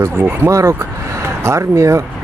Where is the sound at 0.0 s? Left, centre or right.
Right.